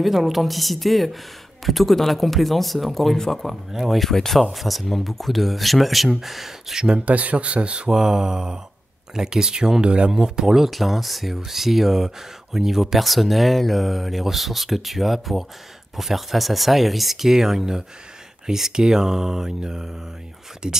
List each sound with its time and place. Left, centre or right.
0.0 s speech: centre
3.2 s speech: centre
3.7 s speech: centre
4.0 s speech: centre
4.4 s speech: centre
7.1 s speech: right
7.9 s speech: centre
9.8 s speech: right
10.1 s speech: right
10.7 s speech: centre; by 20.8 s right